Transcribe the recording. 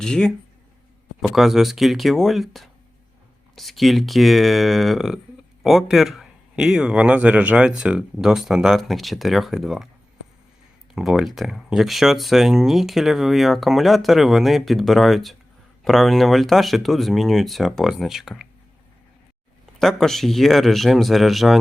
G показує, скільки вольт, скільки опір, і вона заряджається до стандартних 4,2 вольти. Якщо це нікелеві акумулятори, вони підбирають правильний вольтаж, і тут змінюється позначка. Також є режим заряджання.